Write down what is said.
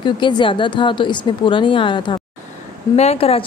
क्योंकि ज़्यादा था तो इसमें पूरा नहीं आ रहा था। मैं कराची।